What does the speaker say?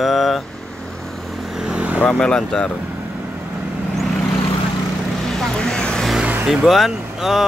Ramai lancar. Himbauan.